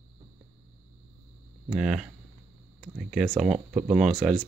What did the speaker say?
Yeah, I guess I won't put belongs. So I just